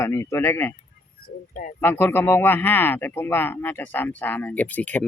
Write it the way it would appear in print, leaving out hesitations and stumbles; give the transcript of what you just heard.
นี่ตัวเล็กเนี่ย 08 บางคนก็มองว่า5แต่ผมว่าน่าจะ33 FC แคป